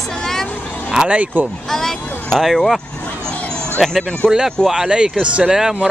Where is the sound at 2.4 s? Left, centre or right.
Centre.